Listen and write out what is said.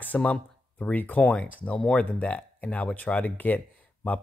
Maximum 3 coins, no more than that. And I would try to get my